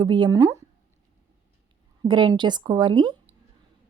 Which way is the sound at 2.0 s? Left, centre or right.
Centre.